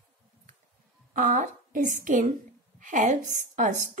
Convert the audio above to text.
Our skin helps us.